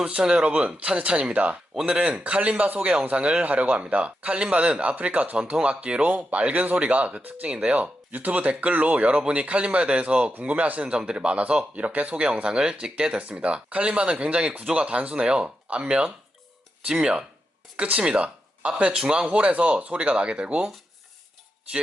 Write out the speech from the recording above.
시청자 여러분, 찬이찬입니다. 오늘은 칼림바 소개 영상을 하려고 합니다. 칼림바는 아프리카 전통 악기로 맑은 소리가 그 특징인데요. 유튜브 댓글로 여러분이 칼림바에 대해서 궁금해하시는 점들이 많아서 이렇게 소개 영상을 찍게 됐습니다. 칼림바는 굉장히 구조가 단순해요. 앞면, 뒷면, 끝입니다. 앞에 중앙 홀에서 소리가 나게 되고 뒤에